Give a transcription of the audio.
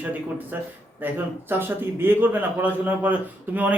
শাদী করতে চায়। এখন তার সাথে কি বিয়ে করবে না পড়াশোনার পরে তুমি অনেক।